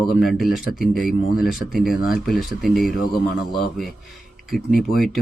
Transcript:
2 ലക്ഷത്തിന്റെയും 3 ലക്ഷത്തിന്റെയും 40 ലക്ഷത്തിന്റെയും രോഗമാണ് അള്ളാഹുവേ. കിഡ്നി പോയിട്ട്.